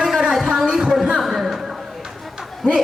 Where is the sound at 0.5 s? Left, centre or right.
Centre.